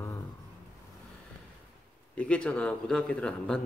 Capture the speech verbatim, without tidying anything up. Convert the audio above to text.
얘기했잖아. 고등학교 애들은 안 받는.